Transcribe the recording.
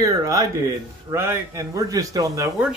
I did, right? And we're just on the